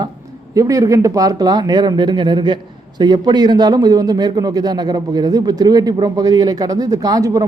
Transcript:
எப்படி இருக்குன்ட்டு பார்க்கலாம். நேரம் நெருங்க நெருங்க. ஸோ எப்படி இருந்தாலும் இது வந்து மேற்கு நோக்கி தான் நகரப்போகிறது. இப்போ திருவேட்டிபுரம் பகுதிகளை கடந்து இது காஞ்சிபுரம்